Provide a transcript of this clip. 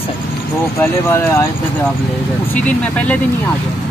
तो पहले बार आए थे तो आप ले गए? उसी दिन मैं पहले दिन ही आ गया।